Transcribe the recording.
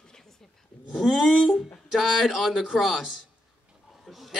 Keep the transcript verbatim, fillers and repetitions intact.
Who died on the cross?